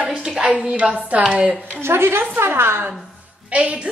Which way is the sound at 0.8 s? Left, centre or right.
Centre.